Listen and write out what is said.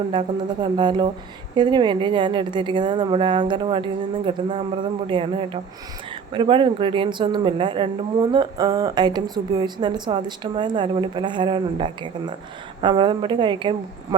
ഉണ്ടാക്കുന്നത് കണ്ടാലോ? ഇതിനു വേണ്ടി ഞാൻ എടുത്തിരിക്കുന്നത് നമ്മുടെ അംഗനവാടിയിൽ നിന്നും കിട്ടുന്ന അമൃതം പൊടിയാണ് കേട്ടോ. ഒരുപാട് ഇൻഗ്രീഡിയൻസ് ഒന്നുമില്ല. 2-3 ഐറ്റംസ് ഉപയോഗിച്ച് നല്ല സ്വാദിഷ്ടമായ നാലുമണി പലഹാരമാണ് ഉണ്ടാക്കിയേക്കുന്നത്. അമൃതം പൊടി കഴിക്കാൻ.